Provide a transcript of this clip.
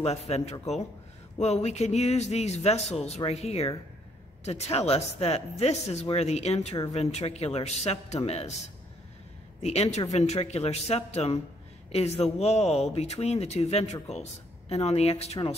Left ventricle? Well, we can use these vessels right here to tell us that this is where the interventricular septum is. The interventricular septum is the wall between the two ventricles, and on the external